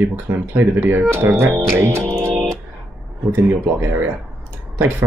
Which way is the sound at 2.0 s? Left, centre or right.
Centre.